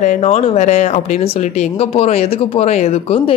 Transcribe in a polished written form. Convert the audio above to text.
நானும் வரேன் அப்படின்னு சொல்லிட்டு எங்கே போகிறோம், எதுக்கு போகிறோம், எதுக்கும்.